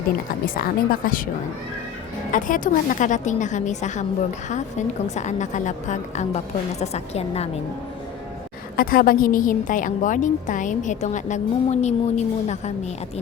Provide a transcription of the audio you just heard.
Na kami sa aming bakasyon. At heto nga't nakarating na kami sa Hamburg Hafen kung saan nakalapag ang bapor na sasakyan namin. At habang hinihintay ang boarding time, heto nga't nagmumuni-muni muna kami at